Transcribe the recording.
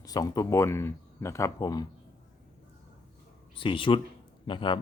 2 ตัวบนนะครับผม 4 ชุดนะครับ